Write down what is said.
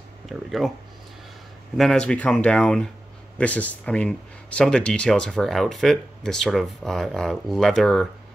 There we go. And then as we come down, this is, I mean, some of the details of her outfit, this sort of leather